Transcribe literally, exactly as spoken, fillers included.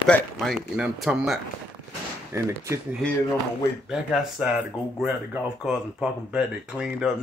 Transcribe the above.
Back, man. You know what I'm talking about? In the kitchen here on my way back outside to go grab the golf carts and park them back. They cleaned up.